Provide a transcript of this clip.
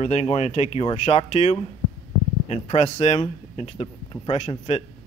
You're then going to take your shock tube and press them into the compression fit.